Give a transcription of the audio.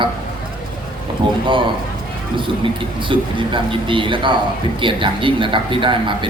กับผมก็รู้สึกมีความยินดี และก็เป็นเกียรติอย่างยิ่งนะครับที่ได้มาเป็น